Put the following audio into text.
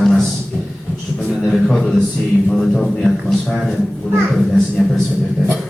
Нас, щоб ми не виходили з цієї молитовної атмосфери, буде перенесення Пресвятих.